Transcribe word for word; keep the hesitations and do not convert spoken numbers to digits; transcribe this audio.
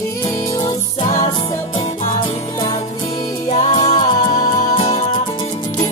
Usa sa pag-awit kaniya.